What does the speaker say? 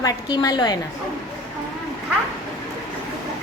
વાટકીમાં લો એના.